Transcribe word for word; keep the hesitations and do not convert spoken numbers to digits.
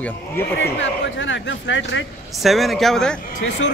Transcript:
ये पट्टी में आपको जो है ना एकदम flat rate. Seven क्या बताए? छह सौ।